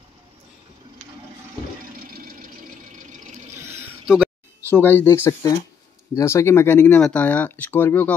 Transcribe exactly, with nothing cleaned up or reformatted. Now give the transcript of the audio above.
तो so guys देख सकते हैं, जैसा कि मैकेनिक ने बताया स्कॉर्पियो का।